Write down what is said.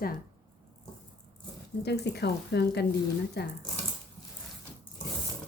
จ้ะ มันจั่งสิเข้าเครื่องกันดีเนาะจ้ะ